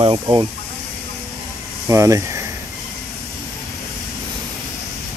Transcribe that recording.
បងប្អូនបាទនេះ។